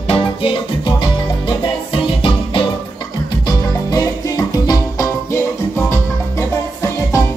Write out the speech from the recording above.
Yedi kɔ, yɛbɛsɛ yɛdi bio. Yedi nkunim, yedi kɔ, yɛbɛsɛ yɛdi.